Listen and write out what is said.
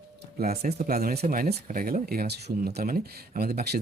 Plus x, তো plus মাইনাসে minus কাটা গেল, এখানে আছে শূন্য। তার মানে আমাদের বাক্সের।